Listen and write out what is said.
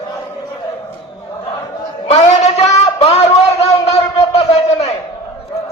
मराठ्याच्या बारवर जाऊन 10 रुपये बसायचं नाही.